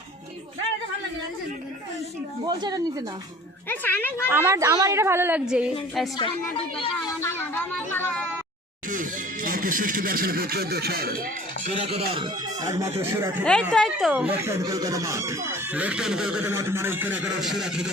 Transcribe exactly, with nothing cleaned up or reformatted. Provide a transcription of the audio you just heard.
বলছে এটা নিতে না। আমার আমার এটা ভালো লাগছে এই অ্যাশটা। একটি সিক্সটি পার্সেন্ট চোদ্দ ছয় কেনাকাটার একমাত্র সেরা এই তো এই তো। লেফট হ্যান্ড কলকাতা মাঠ, লেফট হ্যান্ড কলকাতা মাঠ মানে কেনাকাটার সেরা ঠিকানা।